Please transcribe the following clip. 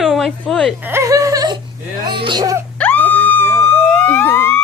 Oh, my foot. Yeah.